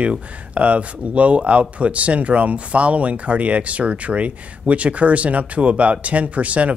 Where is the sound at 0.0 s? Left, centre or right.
Right.